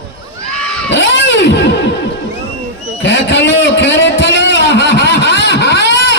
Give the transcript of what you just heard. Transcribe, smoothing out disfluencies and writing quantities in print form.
ఏయ్! కేకలు కేరింతలు ఆహాహాహాహా!